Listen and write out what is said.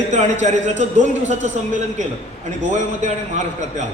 चरित्र आणि चारित्र्याचं 2 दिवसाचं संमेलन केलं आणि गोव्यामध्ये आणि महाराष्ट्रात ते आलं.